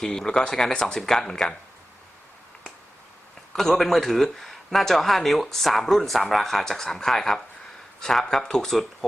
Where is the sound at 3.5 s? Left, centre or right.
Centre.